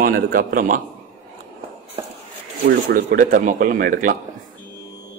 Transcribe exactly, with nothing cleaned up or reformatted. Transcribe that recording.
ஆனதுக்கு அப்புறமா உள்ளுக்குள்ள கூட தெர்மாக்கோல் நம்ம எடுக்கலாம்.